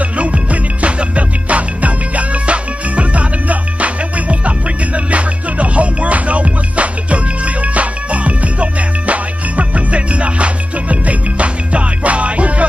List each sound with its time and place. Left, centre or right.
0.2 s music: right